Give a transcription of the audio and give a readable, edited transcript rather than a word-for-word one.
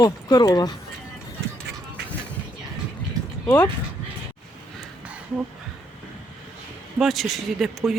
О, корова. Оп. Оп. Бачиш, йде.